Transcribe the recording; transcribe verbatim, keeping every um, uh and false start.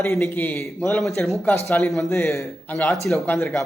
இன்னைக்கு முதலமைச்சர் மு க ஸ்டாலின் வந்து அங்கே ஆட்சியில் உட்கார்ந்திருக்கா.